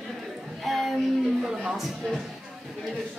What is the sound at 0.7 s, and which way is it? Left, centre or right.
Music, centre.